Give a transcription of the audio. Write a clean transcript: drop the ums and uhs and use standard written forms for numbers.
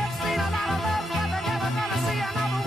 Seen a lot of love, but they're never gonna see another.